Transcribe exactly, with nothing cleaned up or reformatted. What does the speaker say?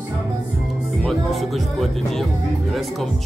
Et moi, tout ce que je pourrais te dire, reste comme tu.